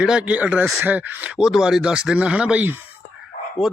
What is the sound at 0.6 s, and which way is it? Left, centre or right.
Speech, centre.